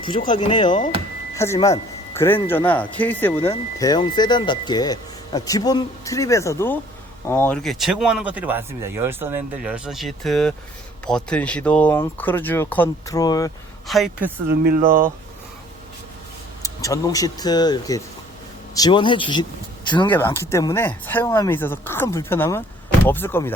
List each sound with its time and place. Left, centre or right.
0.3 s speech: centre
13.8 s speech: centre
14.4 s speech: right
16.6 s speech: centre